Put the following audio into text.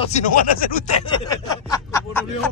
Si no van a ser ustedes.